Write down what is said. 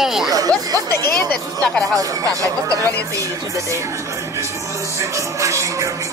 What's the age that you snuck out of house sometime? Like, what's the earliest age you did that?